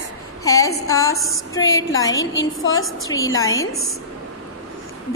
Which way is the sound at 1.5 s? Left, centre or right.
Centre.